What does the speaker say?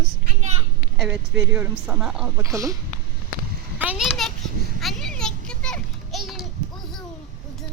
Anne. Evet, veriyorum sana. Al bakalım. Anne ne kadar elin uzun uzun.